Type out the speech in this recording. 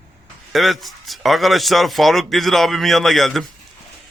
Evet arkadaşlar, Faruk Nedir abimin yanına geldim.